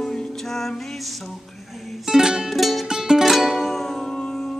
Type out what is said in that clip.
You drive me so crazy.